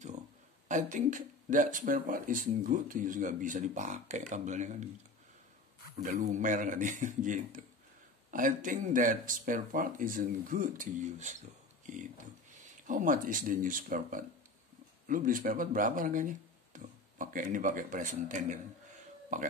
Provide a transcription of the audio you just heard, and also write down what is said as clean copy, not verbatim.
Tuh. I think that spare part isn't good to use, nggak bisa dipakai kabelnya kan gitu. Udah lumer kan gitu. I think that spare part isn't good to use tuh gitu. How much is the new spare part? Lu beli spare part berapa harganya? Tuh, pakai ini, pakai present tense, pakai.